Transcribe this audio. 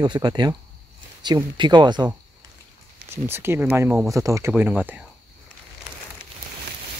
없을 것 같아요. 지금 비가 와서 지금 습기를 많이 먹어서 더 그렇게 보이는 것 같아요.